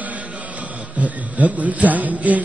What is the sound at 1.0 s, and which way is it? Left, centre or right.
A man's voice, right.